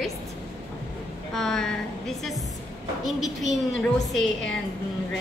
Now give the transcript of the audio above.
This is in between rose and red.